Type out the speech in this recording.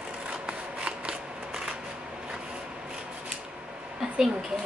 I think.